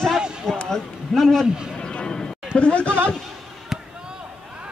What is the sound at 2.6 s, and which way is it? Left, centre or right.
Speech, left.